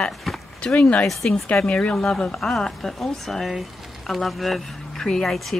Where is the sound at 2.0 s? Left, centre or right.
Centre.